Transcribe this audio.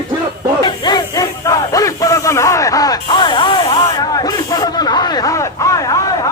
Police প্রশাসন হায় হায়, police প্রশাসন হায় হায়।